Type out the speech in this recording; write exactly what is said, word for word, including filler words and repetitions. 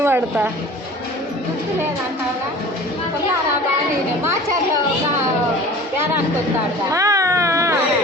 పడతా. గుర్తులేదంటావుగా? పుల్లారా బాగానే మాచర్లో బేరానికి వస్తాడుగా. ఆ, ఆ, ఆ.